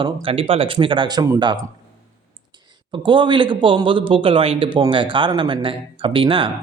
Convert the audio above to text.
வரும். கண்டிப்பாக லக்ஷ்மி கடாட்சம் உண்டாகும். இப்போ கோவிலுக்கு போகும்போது பூக்கள் வாங்கிட்டு போங்க. காரணம் என்ன அப்படின்னா,